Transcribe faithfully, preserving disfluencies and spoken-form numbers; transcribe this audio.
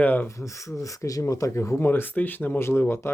Скажімо так, гумористичне, можливо, так.